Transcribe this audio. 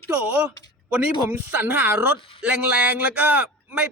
โจ วันนี้ผมสรรหารถแรงๆ แล้วก็ไม่